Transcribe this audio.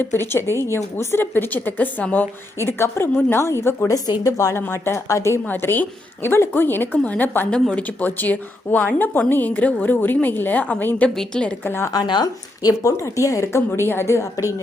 பிரிச்சது என் உசுரை பிரிச்சதுக்கு சமம். இதுக்கப்புறமும் நான் இவ கூட சேர்ந்து வாழ மாட்டேன். அதே மாதிரி இவளுக்கும் எனக்குமான பந்தம் முடிஞ்சு போச்சு. உன் அண்ணன் பொண்ணுங்கிற ஒரு உரிமையில அவன் இந்த வீட்டில் இருக்கலாம், ஆனா என் பொண்டாட்டியா இருக்க முடியாது அப்படின்னு.